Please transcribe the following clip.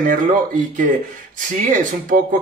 Tenerlo y que sí es un poco.